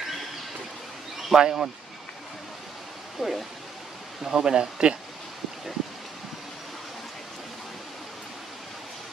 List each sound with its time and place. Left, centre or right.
1.3 s speech: centre
3.2 s speech: centre; by 4.9 s right